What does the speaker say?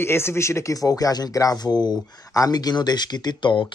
Esse vestido aqui foi o que a gente gravou Amiguinho Não Deixa Que Te Toque.